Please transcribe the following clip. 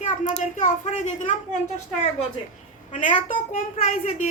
আপনাদেরকে অফারে দিয়ে দিলাম 50 টাকা গজে, মানে এত কম প্রাইসে দিয়ে।